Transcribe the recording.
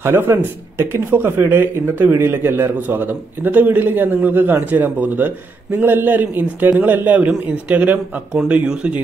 Hello friends, tech info കഫേയുടെ ഇന്നത്തെ വീഡിയോയിലേക്ക് എല്ലാവർക്കും സ്വാഗതം. ഇന്നത്തെ വീഡിയോയിൽ ഞാൻ നിങ്ങൾക്ക് കാണിച്ചു തരാൻ പോകുന്നത് നിങ്ങളെല്ലാവരും Instagram account use.